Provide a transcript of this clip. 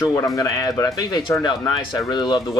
What I'm going to add, but I think they turned out nice. I really love the